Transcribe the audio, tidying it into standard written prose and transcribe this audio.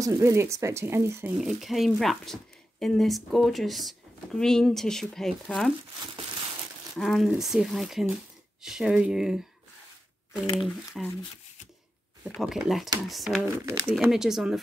Wasn't really expecting anything. It came wrapped in this gorgeous green tissue paper, and let's see if I can show you the pocket letter. So the images on the